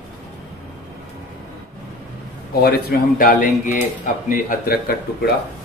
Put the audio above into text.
और इसमें हम डालेंगे अपने अदरक का टुकड़ा।